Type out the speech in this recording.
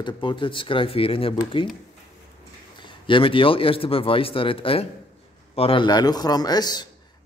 Met 'n potlood skryf hier in jou boekie. Jy moet heel eers bewys dat dit 'n parallelogram is.